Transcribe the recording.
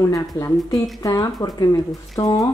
Una plantita porque me gustó.